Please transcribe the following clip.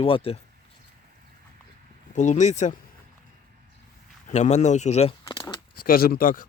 Полуниця. А в мене ось уже, скажімо так,